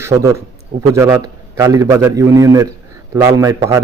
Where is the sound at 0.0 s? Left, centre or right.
Centre.